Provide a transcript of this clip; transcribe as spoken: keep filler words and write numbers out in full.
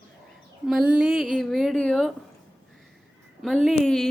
మళ్ళీ ఈ వీడియో మళ్ళీ.